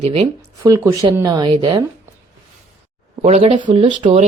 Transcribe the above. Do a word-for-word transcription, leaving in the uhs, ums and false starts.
Full cushion ಇದೆ. ಒಳಗಡೆ full storage.